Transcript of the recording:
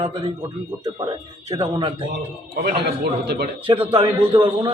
তাড়াতাড়ি গঠন করতে পারে সেটা ওনার দায়িত্ব। কবে নাগাদ বোর্ড হতে পারে? সেটা তো আমি বলতে পারবো না।